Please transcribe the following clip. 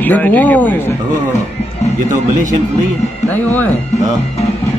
देखो वो। ओह, ये तो मलेशियन तो नहीं है? नहीं वो है। हाँ।